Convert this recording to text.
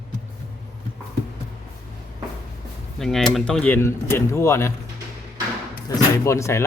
ยังไงมันต้องเย็นเย็นทั่วนะ จะใส่บนใส่